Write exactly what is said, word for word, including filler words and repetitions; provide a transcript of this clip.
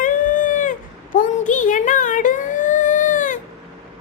பொங்கிய நாடு.